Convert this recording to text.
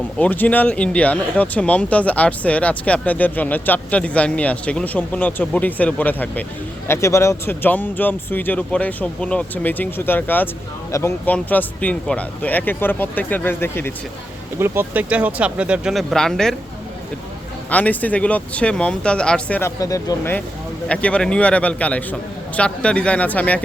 Original Indian, এটা হচ্ছে মমতাজ আর্টসের। আজকে আপনাদের জন্য চারটা ডিজাইন নিয়ে আসছে। এগুলো সম্পূর্ণ হচ্ছে বুটিক্সের উপরে থাকবে, একেবারে হচ্ছে জমজম সুইজের উপরে, সম্পূর্ণ হচ্ছে ম্যাচিং সুতার কাজ এবং কন্ট্রাস্ট প্রিন্ট করা। তো এক এক করে প্রত্যেকটা ড্রেস দেখিয়ে দিচ্ছে। এগুলো প্রত্যেকটাই হচ্ছে আপনাদের জন্য ব্র্যান্ডের আনস্টিচ। এগুলো হচ্ছে মমতাজ আর্টসের আপনাদের জন্য একেবারে new arrival collection. চারটা ডিজাইন আছে, আমি এক